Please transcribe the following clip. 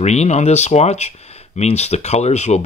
Green on this watch means the colors will